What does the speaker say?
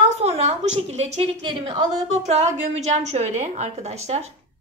Daha sonra bu şekilde çeliklerimi alıp toprağa gömeceğim şöyle arkadaşlar.